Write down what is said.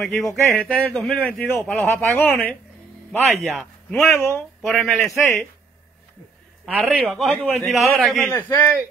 Me equivoqué, este es del 2022, para los apagones. Vaya, nuevo por MLC. Arriba, coge tu ventilador aquí. MLC.